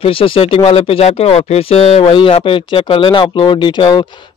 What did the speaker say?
फिर से सेटिंग वाले पे जाके और फिर से वही यहाँ पे चेक कर लेना, अपलोड डिटेल।